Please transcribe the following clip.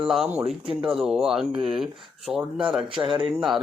ஒலிக்கின்றதோ அங்கு சொர்ண ரட்சகரின்.